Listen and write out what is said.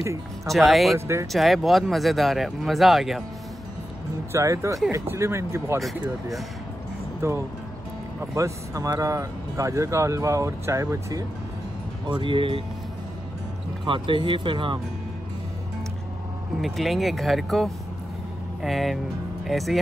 चाय बहुत मज़ेदार है, मज़ा आ गया। चाय तो एक्चुअली में इनकी बहुत अच्छी होती है। तो अब बस हमारा गाजर का हलवा और चाय बची है और ये खाते ही फिर हम निकलेंगे घर को। एंड ऐसे ही।